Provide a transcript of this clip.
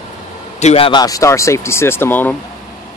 Do have our star safety system on them.